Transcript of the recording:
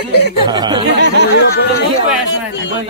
Pues.